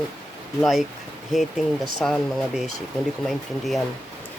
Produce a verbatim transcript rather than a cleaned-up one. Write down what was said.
Like hitting the sun, mga besi, kung di ko maintindihan.